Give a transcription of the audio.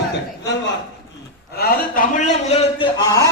முதல் வார்த்தை. அதாவது தமிழ்ல முதலெழுத்து ஆ.